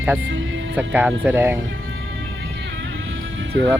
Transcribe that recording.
ทรรศการแสดง ชีว